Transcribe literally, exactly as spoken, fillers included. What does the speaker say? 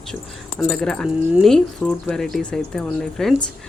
మన దగ్గర అన్ని ఫ్రూట్ వెరైటీస్ అయితే ఉన్నాయి ఫ్రెండ్స్.